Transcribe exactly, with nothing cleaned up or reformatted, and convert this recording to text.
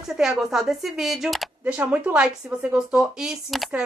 Que você tenha gostado desse vídeo. Deixa muito like se você gostou e se inscreve.